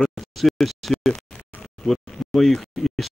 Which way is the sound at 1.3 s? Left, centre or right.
Left.